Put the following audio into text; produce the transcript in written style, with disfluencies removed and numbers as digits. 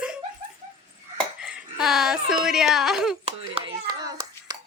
Surya. Surya.